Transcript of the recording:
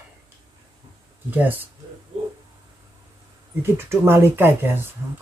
Iki, guys. Iki duduk Malika, guys.